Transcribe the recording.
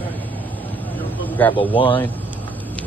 Grab a wine.